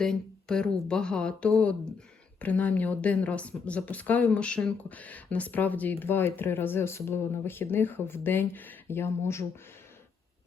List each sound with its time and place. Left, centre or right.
0.0 s speech: centre